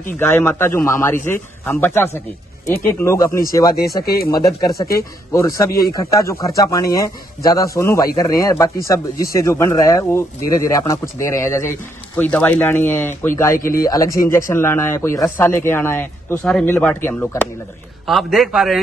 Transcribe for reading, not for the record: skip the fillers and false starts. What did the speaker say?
कि गाय माता जो महामारी से हम बचा सके, एक एक लोग अपनी सेवा दे सके, मदद कर सके। और सब ये इकट्ठा जो खर्चा पानी है ज्यादा सोनू भाई कर रहे हैं, बाकी सब जिससे जो बन रहा है वो धीरे धीरे अपना कुछ दे रहे हैं। जैसे कोई दवाई लानी है, कोई गाय के लिए अलग से इंजेक्शन लाना है, कोई रस्सा लेके आना है, तो सारे मिल बांट के हम लोग करने लग रहे हैं। आप देख पा रहे हैं।